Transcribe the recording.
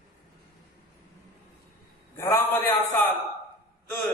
घरामध्ये असाल तर.